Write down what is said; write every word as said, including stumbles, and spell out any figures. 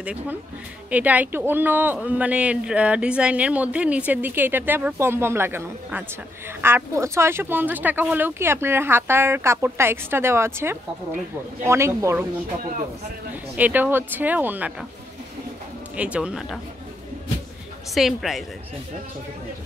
দেখুন, এটা একটু অন্য মানে ডিজাইনের মধ্যে, নিচের দিকে এটাতে আবার পমপম লাগানো। আচ্ছা, আর ছয়শো পঞ্চাশ টাকা হলেও কি আপনার হাতার কাপড়টা এক্সট্রা দেওয়া আছে? কাপড় অনেক বড়, অনেক বড়। এটা হচ্ছে ওড়নাটা, এই যে ওড়নাটা সেম প্রাইসে।